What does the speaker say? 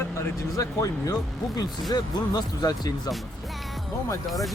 Aracınıza koymuyor. Bugün size bunu nasıl düzelteceğinizi anlatacağım. Normalde aracı